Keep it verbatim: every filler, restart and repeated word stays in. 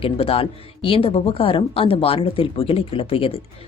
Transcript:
என்பதால் இந்த விவகாரம் அந்த மாநிலத்தில் புயலை கிளப்பியது.